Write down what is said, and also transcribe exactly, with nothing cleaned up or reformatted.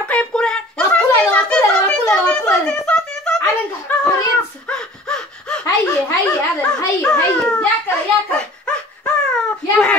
Qayb ku lahayn. Waa ku leedahay, waa ku leedahay, waa ku leedahay, waa ku leedahay calanka xorriyadda. Haye, haye adeer, haye, haye. Yaa kale, yaa kale, yaa kale?